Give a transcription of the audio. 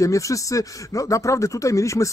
Wszyscy, no naprawdę tutaj mieliśmy.